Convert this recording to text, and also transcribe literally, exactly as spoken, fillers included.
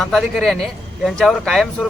प्रांताधिकारी यांनी यांच्यावर कायमस्वरूपी.